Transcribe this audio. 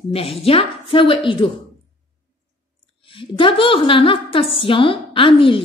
ما هي فوائده؟ D'abord, la natation améliore.